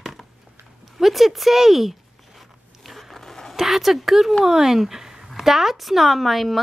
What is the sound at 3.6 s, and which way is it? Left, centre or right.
Speech, centre.